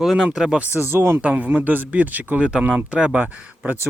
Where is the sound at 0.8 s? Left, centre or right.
Right.